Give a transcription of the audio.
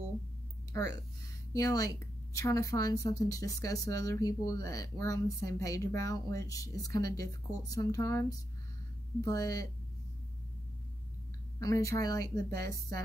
Or, you know, like trying to find something to discuss with other people that we're on the same page about, which is kind of difficult sometimes. But I'm going to try like the best that